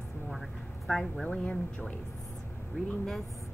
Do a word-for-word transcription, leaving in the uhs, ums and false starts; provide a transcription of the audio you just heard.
More by William Joyce. Reading this.